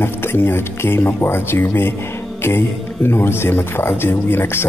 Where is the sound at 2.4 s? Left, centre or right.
Left.